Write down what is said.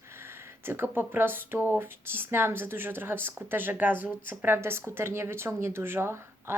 Tylko po prostu wcisnęłam za dużo trochę w skuterze gazu. Co prawda skuter nie wyciągnie dużo,